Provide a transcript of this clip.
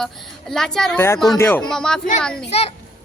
लाचार होऊन तयार करून ठेव. माफी मागणे.